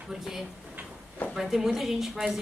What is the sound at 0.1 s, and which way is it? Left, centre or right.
A woman's voice, centre.